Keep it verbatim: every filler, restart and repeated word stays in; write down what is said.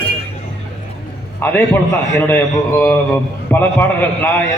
அதே போல தான் என்னுடைய ப- பல பாடல்கள் நான்.